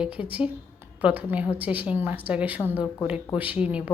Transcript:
রেখেছি। প্রথমে হচ্ছে শিং মাছটাকে সুন্দর করে কষিয়ে নিব।